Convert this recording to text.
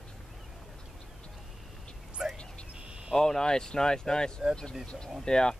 Oh, nice, nice, nice. That's a decent one. Yeah.